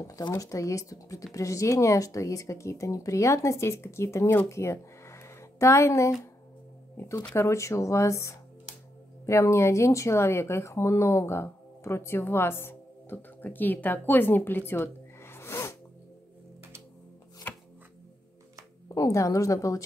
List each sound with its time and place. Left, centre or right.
0.3 s speech: left
7.3 s speech: left
14.7 s snort: left
17.4 s chopping: left
18.9 s speech: left